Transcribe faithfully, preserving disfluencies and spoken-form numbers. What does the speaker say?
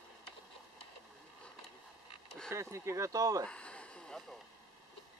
Участники готовы? Готовы.